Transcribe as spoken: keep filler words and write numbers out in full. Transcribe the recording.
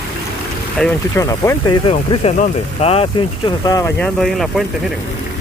Hay un chucho en la fuente, dice don Cristian, ¿dónde? Ah, sí, un chucho se estaba bañando ahí en la fuente, miren.